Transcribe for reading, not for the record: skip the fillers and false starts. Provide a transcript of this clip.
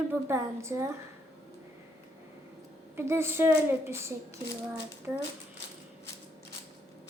Bu bence. Bir de şöyle bir şekil vardı.